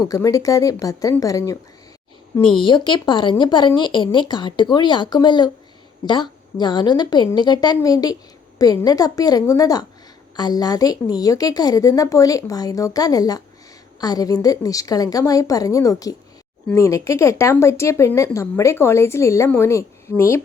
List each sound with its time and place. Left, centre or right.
0.1 s speech: centre
2.6 s speech: centre